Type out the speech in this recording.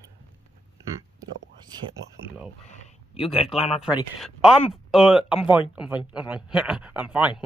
No, I can't let them know. You good, Glamrock Freddy? I'm fine. I'm fine. I'm fine. I'm fine.